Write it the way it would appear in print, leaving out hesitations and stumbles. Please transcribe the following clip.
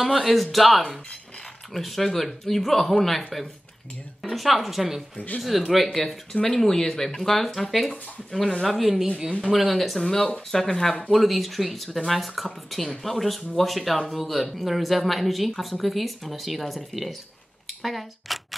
Summer is done. It's so good. You brought a whole knife, babe. Yeah. Shout out to Temi. This is a great gift. To many more years, babe. Guys, I think I'm gonna love you and leave you. I'm gonna go and get some milk so I can have all of these treats with a nice cup of tea. That will just wash it down real good. I'm gonna reserve my energy, have some cookies, and I'll see you guys in a few days. Bye, guys.